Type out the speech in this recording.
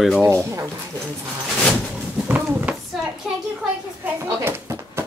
At all. Yeah, right, it is hot. Sorry, can I give Clark his present? Okay.